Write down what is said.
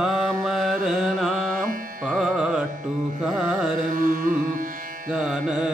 പാമരനാം പാട്ടുകാരൻ ഗാന.